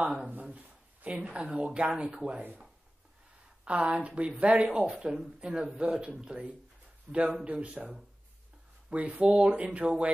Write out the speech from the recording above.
Environment in an organic way. And we very often, inadvertently, don't do so. We fall into a way.